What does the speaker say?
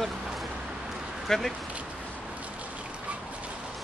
Hvernig?